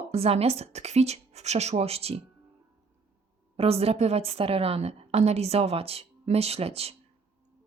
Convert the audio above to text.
Zamiast tkwić w przeszłości, rozdrapywać stare rany, analizować, myśleć.